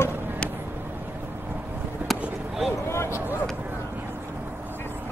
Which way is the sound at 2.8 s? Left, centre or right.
Left.